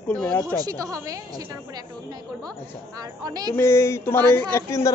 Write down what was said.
তো ধর্ষিত হবে, সেটার উপরে একটা অভিনয় করব। আর অনেক তুমি এই তোমার এই অ্যাক্টিং দ্বারা।